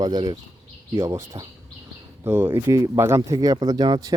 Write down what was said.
বাজারের কী অবস্থা। তো এটি বাগান থেকে আপনাদের জানাচ্ছি।